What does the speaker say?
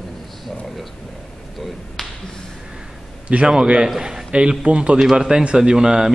No, io estoy Diciamo che è il punto di partenza di una